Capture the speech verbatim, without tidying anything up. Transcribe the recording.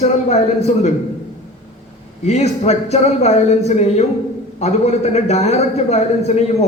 Violence ഉണ്ട്. ഈ structural വയലൻസിനെയും അതുപോലെ തന്നെ ഡയറക്റ്റ് വയലൻസിനെയും.